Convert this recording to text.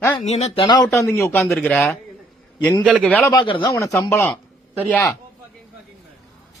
நீ என்ன தெனாவட்டா வந்து இங்க உட்கார்ந்து இருக்கிற? எங்களுக்கு வேலை பாக்குறது தான் உனக்கு சம்பளம், சரியா?